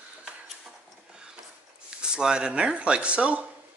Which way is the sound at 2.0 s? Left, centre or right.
Centre.